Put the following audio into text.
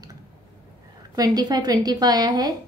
25 25 आहे.